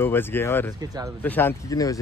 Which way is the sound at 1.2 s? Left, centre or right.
Centre.